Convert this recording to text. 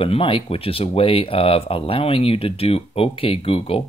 Mic, which is a way of allowing you to do OK Google.